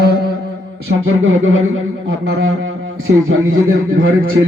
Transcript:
সম্পর্কে হতে পারি, আপনারা সেই নিজেদের ঘরের ছেলে।